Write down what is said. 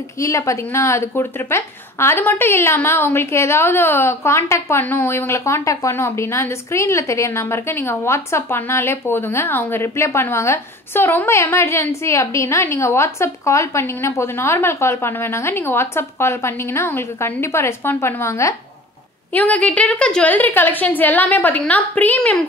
கீழே பார்த்தீங்கன்னா அது கொடுத்துருப்பேன். அது மட்டும் இல்லாமல் உங்களுக்கு ஏதாவது காண்டாக்ட் பண்ணும், இவங்களை காண்டாக்ட் பண்ணும் அப்படின்னா இந்த ஸ்க்ரீனில் தெரிய நம்பருக்கு நீங்கள் வாட்ஸ்அப் பண்ணாலே போதுங்க, அவங்க ரிப்ளை பண்ணுவாங்க. ஸோ ரொம்ப எமர்ஜென்சி அப்படின்னா நீங்கள் வாட்ஸ்அப் கால் பண்ணிங்கன்னா போதும். நார்மல் கால் பண்ண வேணாங்க, நீங்கள் வாட்ஸ்அப் கால் பண்ணிங்கன்னா உங்களுக்கு கண்டிப்பாக ரெஸ்பாண்ட் பண்ணுவாங்க. இவங்க கிட்ட இருக்க ஜுவல்லரி கலெக்ஷன்ஸ் எல்லாமே பார்த்தீங்கன்னா ப்ரீமியம்.